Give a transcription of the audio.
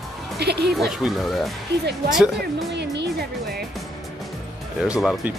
Which we know that. He's like, why is there a million knees everywhere? Yeah, there's a lot of people.